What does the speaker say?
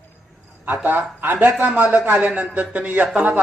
आता आंब्याचा मालक आल्यानंतर त्यांनी येतानाच.